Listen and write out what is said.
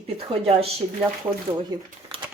Підходящі для хот-догів.